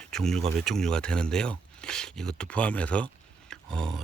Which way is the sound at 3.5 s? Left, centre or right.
Centre.